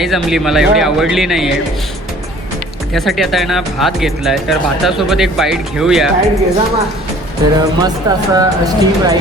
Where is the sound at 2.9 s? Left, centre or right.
Centre.